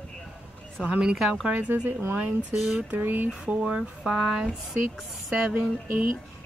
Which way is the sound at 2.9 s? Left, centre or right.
Right.